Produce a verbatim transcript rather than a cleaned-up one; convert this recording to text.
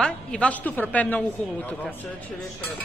И вашето фрапе е много хубаво тук. Се, че ви е.